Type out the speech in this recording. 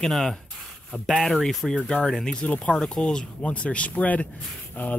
A battery for your garden. These little particles, once they're spread,